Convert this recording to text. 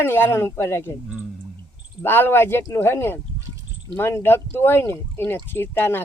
ને યારણ ઉપર રાખે. બાલવા જેટલું હે ને મન ડગતું હોય ને એને સ્થિરતાના.